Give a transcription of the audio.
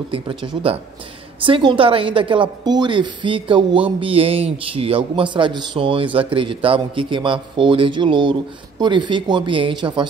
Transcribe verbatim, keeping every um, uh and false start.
Tem para te ajudar. Sem contar ainda que ela purifica o ambiente. Algumas tradições acreditavam que queimar folhas de louro purifica o ambiente, afasta